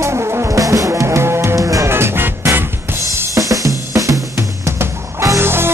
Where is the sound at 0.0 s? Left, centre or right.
Right.